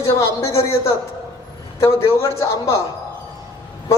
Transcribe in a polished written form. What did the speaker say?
जेव्हा आंबे घरी येतात तेव्हा देवगडचा आंबा.